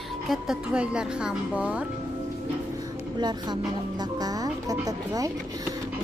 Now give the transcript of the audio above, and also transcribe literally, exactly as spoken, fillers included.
Katta tuvaklar ham bor. Ular ham mana bunaqa katta tuvak.